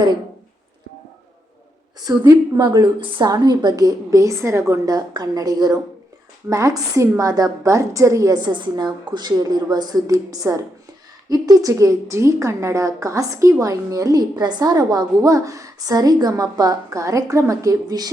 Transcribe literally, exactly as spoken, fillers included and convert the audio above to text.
ಸುದೀಪ್ ಮಗಳು ಸಾನ್ವಿ ಬಗ್ಗೆ ಬೇಸರಗೊಂಡ ಕನ್ನಡಿಗರು. ಮ್ಯಾಕ್ಸ್ ಸಿನಿಮಾದ ಭರ್ಜರಿ ಯಶಸ್ಸಿನ ಖುಷಿಯಲ್ಲಿರುವ ಸುದೀಪ್ ಸರ್, ಇತ್ತೀಚೆಗೆ ಜೀ ಕನ್ನಡ ಖಾಸಗಿ ವಾಹಿನಿಯಲ್ಲಿ ಪ್ರಸಾರವಾಗುವ ಸರಿಗಮಪ ಕಾರ್ಯಕ್ರಮಕ್ಕೆ ವಿಶೇಷ.